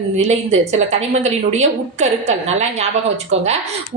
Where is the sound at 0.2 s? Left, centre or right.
Right.